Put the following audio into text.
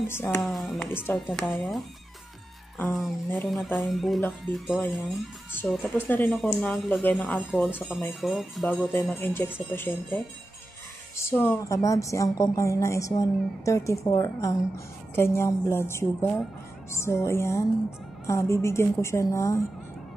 Mag-start na tayo. Meron na tayong bulak dito, ayan. So, tapos na rin ako naglagay ng alcohol sa kamay ko bago tayo mag-inject sa pasyente. So, kabab, si Angkong kanina is 134 ang kanyang blood sugar. So, ayan. Bibigyan ko siya ng